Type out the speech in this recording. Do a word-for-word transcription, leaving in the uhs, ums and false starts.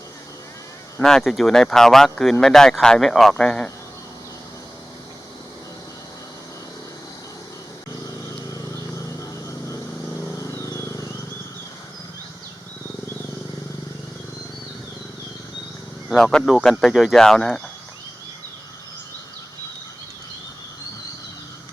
น่าจะอยู่ในภาวะกลืนไม่ได้คายไม่ออกนะฮะ เราก็ดูกันไปยาวๆนะฮะ